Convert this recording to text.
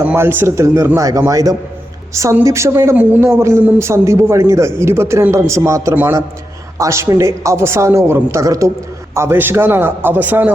മത്സരത്തിൽ നിർണായകമായത്. സന്ദീപ് ശർമ്മയുടെ 3 ഓവറിൽ നിന്നും സന്ദീപ് വഴങ്ങിയത് 22 റൺസ് മാത്രമാണ്. അശ്വിന്റെ അവസാന ഓവറും തകർത്തു. അവേഷ് ഖാനാണ് അവസാന